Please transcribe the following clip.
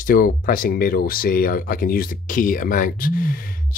Still pressing mid or C, I can use the key amount.